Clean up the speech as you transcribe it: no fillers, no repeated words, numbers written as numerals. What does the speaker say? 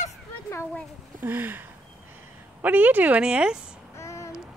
Spread my wings. What are you doing, Is?